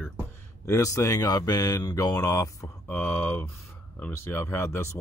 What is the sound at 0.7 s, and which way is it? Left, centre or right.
Speech, centre.